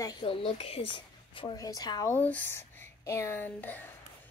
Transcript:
That he'll look for his house and.